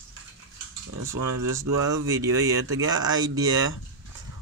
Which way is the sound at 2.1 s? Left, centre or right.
Centre.